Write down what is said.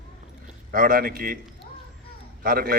రావడానికి కారకులైన.